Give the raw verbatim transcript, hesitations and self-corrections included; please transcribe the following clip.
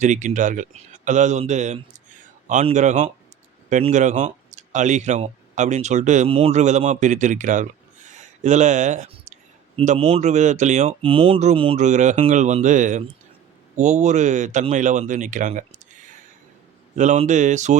பிரிக்கின்றார்கள். அதாவது வந்து ஆண் கிரகம், பெண் கிரகம், அலி கிரகம் அப்படின்னு சொல்லிட்டு மூன்று விதமாக பிரித்திருக்கிறார்கள். இதில் இந்த மூன்று விதத்துலேயும் மூன்று மூன்று கிரகங்கள் வந்து ஒவ்வொரு தன்மையில் வந்து நிற்கிறாங்க. இதில் வந்து சூ.